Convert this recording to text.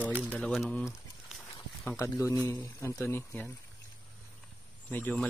So yung dalawa nung pangkadlo ni Anthony, yan. Medyo